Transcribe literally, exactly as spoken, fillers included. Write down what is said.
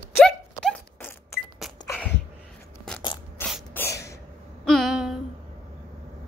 Mm.